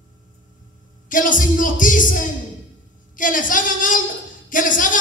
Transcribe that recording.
Que los hipnoticen, que les hagan algo, que les hagan.